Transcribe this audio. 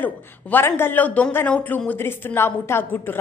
వరంగల్లో దొంగ నోట్లు ముద్రిస్తున్న ముఠా గుట్టు.